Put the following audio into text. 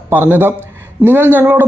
പറഞ്ഞത്. നിങ്ങൾ ഞങ്ങളോട്